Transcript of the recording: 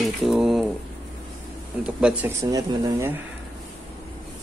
Itu untuk bed sectionnya teman-teman ya.